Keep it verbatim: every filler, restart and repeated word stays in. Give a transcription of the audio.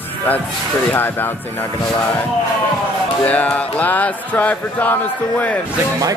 That's pretty high bouncing, not gonna lie. Yeah, last try for Thomas to win. He's like, my